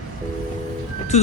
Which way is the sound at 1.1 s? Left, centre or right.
Left.